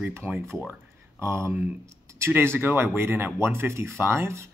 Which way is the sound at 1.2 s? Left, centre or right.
Right.